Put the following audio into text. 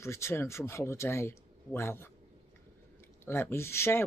Returned from holiday well. Let me share.